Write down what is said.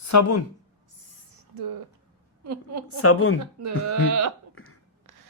Sabun. Dur. Sabun. Dur.